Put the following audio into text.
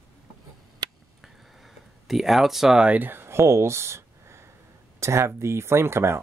The outside holes to have the flame come out.